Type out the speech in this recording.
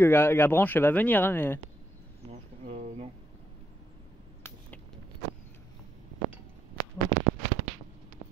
La branche, elle va venir, hein, mais... Non, non.